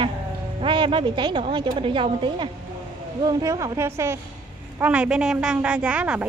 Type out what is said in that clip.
Đó, em nó bị cháy nổ ngay chỗ bình dầu một tí nè. Gương thiếu hậu theo xe. Con này bên em đang ra giá là.